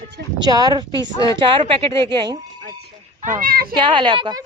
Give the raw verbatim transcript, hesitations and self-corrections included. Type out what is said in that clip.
चार पीस, चार पैकेट दे के आई हूँ। अच्छा। हाँ, क्या हाल है आपका?